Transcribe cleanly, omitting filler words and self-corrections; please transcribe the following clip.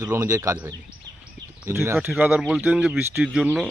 অনুযায়ী কাজ হয়নি। ঠিকাদার বলছেন যে বৃষ্টির জন্য।